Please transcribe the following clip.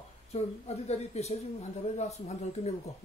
ꯁꯨꯝ ꯑꯗꯨꯗꯗꯤ ꯄ꯭ꯔꯦꯁꯔ ꯁꯨꯝ ꯍꯟꯊꯕ ꯁꯨꯝ ꯍꯟꯊꯔꯛꯇꯣꯏꯅꯦꯕꯀꯣ꯫